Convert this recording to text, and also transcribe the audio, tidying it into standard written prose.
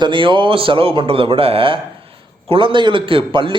எத்தனையோ செலவு பண்ணுறதை விட குழந்தைகளுக்கு பள்ளி.